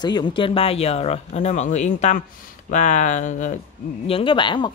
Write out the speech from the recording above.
Sử dụng trên 3 giờ rồi nên mọi người yên tâm. Và những cái bản mà.